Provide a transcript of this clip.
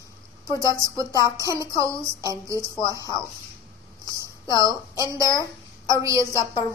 Products without chemicals and good for health. So, in the areas that